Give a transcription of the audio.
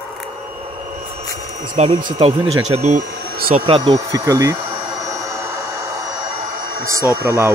Esse barulho que você está ouvindo, gente, é do soprador que fica ali e sopra lá.